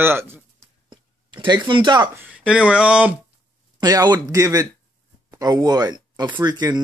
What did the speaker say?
Take from top. Anyway, yeah, I would give it a what? A freaking.